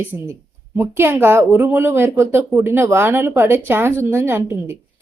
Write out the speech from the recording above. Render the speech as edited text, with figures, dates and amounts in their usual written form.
ముఖ్యంగా ఉరుములు మెరుపులతో కూడిన వానలు పడే ఛాన్స్ ఉందని అంటుంది.